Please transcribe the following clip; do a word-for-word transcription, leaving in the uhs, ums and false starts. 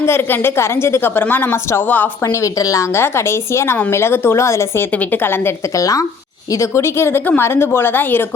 கற்கண்டு கரைஞ்சதுக்கு அப்புறமா நம்ம ஸ்டவ்வை ஆஃப் பண்ணி விட்டுடலாங்க. கடைசியாக நம்ம மிளகுத்தூளும் அதில் சேர்த்து விட்டு கலந்து எடுத்துக்கலாம். இது குடிக்கிறதுக்கு மருந்து போல தான் இருக்கும்.